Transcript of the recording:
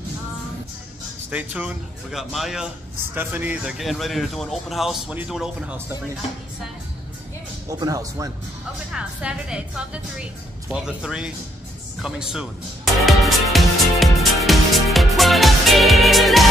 Stay tuned. We got Maya, Stephanie. They're getting ready to do an open house. When are you doing an open house, Stephanie? Open house, when? Open house, Saturday, 12 to 3. 12 to 3, coming soon.